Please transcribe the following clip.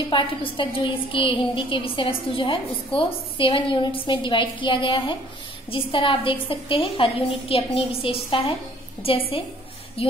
पाठ्य पुस्तक जो इसकी हिंदी के विषय वस्तु जो है उसको 7 यूनिट्स में डिवाइड किया गया है। जिस तरह आप देख सकते हैं हर यूनिट की अपनी विशेषता है। जैसे।